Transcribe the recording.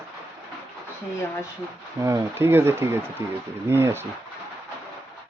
সেই আসুক। হ্যাঁ, ঠিক আছে, ঠিক আছে, ঠিক আছে, নিয়ে আসি।